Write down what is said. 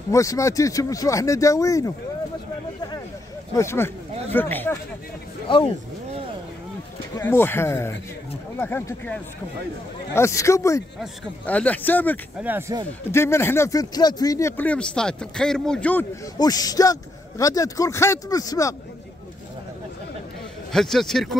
ما سمعتيش مصباح حنا داوينو. ما سمعت فك أو محال. والله كان تكي على السكب. السكبي السكب على حسابك. على حسابي. ديما حنا في ثلاث فين إقليم سطات الخير موجود والشتاء غادا تكون خيط من السماء. هزا سيركو.